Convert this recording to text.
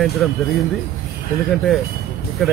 జరిగింది. ఎందుకంటే ఇక్కడ